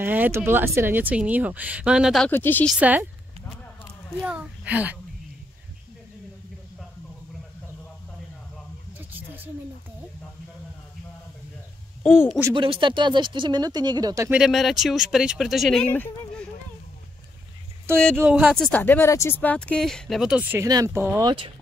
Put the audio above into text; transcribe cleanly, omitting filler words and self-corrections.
Ne, to bylo asi na něco jiného. Má Natálko, těšíš se? Jo. Hele. Za 4 minuty? Už budou startovat za 4 minuty někdo, tak my jdeme radši už pryč, protože nevíme. To je dlouhá cesta, jdeme radši zpátky, nebo to stihnem, pojď.